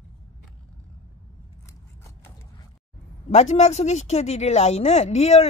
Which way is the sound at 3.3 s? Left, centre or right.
Left.